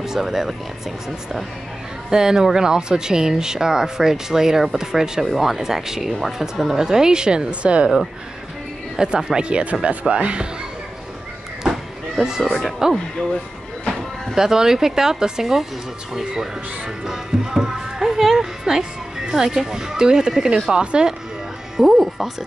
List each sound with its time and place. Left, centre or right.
0.0 s speech: centre
2.0 s speech: centre
8.9 s speech: centre
11.6 s a sound: centre
12.5 s speech: centre
14.3 s speech: centre
17.0 s speech: centre
21.7 s speech: centre